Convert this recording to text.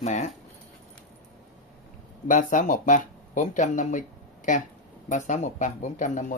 Mã 3613 450k, 3613 450.